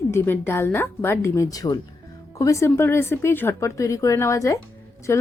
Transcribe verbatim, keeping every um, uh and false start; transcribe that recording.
ডিমের ডালনা বা ডিমের ঝোল। খুবই সিম্পল রেসিপি, ঝটপট তৈরি করে নেওয়া যায়। চলুন।